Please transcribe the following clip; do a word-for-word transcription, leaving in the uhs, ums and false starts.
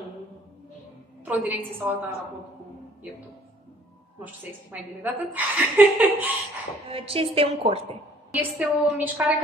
Într-o direcție sau alta în raport cu pieptul. Nu știu să explic mai bine de atât. Ce este un corte? Este o mișcare.